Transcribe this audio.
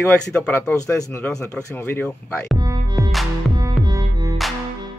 Digo, éxito para todos ustedes. Nos vemos en el próximo video. Bye.